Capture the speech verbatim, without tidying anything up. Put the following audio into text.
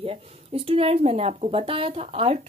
है। स्टूडेंट्स, मैंने आपको बताया था आर्ट।